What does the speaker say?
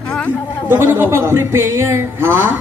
Doon ko nakapag-prepare. Ha?